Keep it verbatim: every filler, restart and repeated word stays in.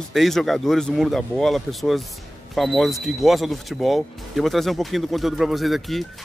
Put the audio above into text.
Ex-jogadores do mundo da bola, pessoas famosas que gostam do futebol. E eu vou trazer um pouquinho do conteúdo pra vocês aqui.